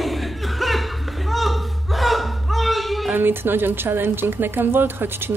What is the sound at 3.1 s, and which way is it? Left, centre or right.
A woman's voice, right.